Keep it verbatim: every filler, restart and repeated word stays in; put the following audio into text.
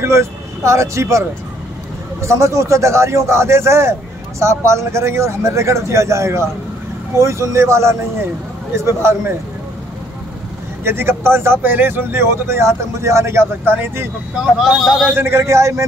लो इस आरक्षी पर। समस्त उच्च अधिकारियों का आदेश है, साहब पालन करेंगे और हमें रिकॉर्ड दिया जाएगा। कोई सुनने वाला नहीं है इस विभाग में। यदि कप्तान साहब पहले ही सुन लिए होते तो यहाँ तक मुझे आने की आवश्यकता नहीं थी। कप्तान साहब ऐसे निकल के आए। मैं।